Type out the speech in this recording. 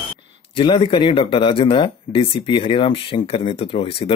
ಜಿಲ್ಲಾಧಿಕಾರಿ ಡಾ ರಾಜೇಂದ್ರ, ಡಿಸಿಪಿ ಹರಿರಾಮ್ ಶಂಕರ್ ನೇತೃತ್ವ ವಹಿಸಿದ್ದರು.